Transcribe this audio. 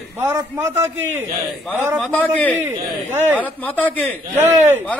Bharat మాతా की, భారత్ మాతా की జై. భారత్ మాతా की జై.